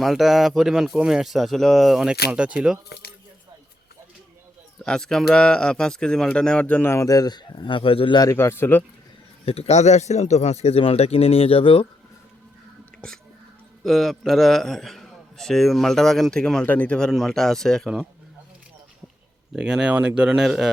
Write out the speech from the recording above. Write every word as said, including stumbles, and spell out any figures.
মালটা পরিমাণ কমে আসছে, আসলে অনেক মালটা ছিল। আজকে আমরা পাঁচ কেজি মালটা নেওয়ার জন্য আমাদের ফয়জুল্লাহ আরিফ আসছিল, একটু কাজে আসছিলাম, তো পাঁচ কেজি মালটা কিনে নিয়ে যাবে ও। আপনারা সেই মালটা বাগান থেকে মালটা নিতে পারেন, মালটা আছে এখনও। এখানে অনেক ধরনের।